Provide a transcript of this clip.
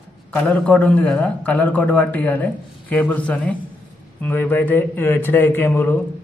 Colour code ఉంది కదా, colour code పట్టియాలి కేబుల్స్తోని. ఇంకో ఇవైతే హెచ్డిఐ కేబుల్.